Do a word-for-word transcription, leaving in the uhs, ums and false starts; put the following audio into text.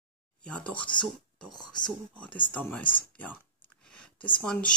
Ja, doch, so, doch, so war das damals, ja. Das waren